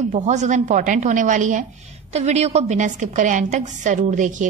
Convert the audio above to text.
बहुत ज़्यादा इंपॉर्टेंट होने वाली है, तो वीडियो को बिना स्किप करे एंड तक ज़रूर देखिए।